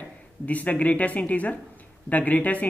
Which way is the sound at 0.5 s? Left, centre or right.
Left.